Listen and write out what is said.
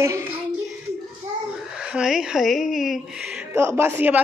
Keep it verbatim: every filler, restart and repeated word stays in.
हाय हाय, तो बस ये बात।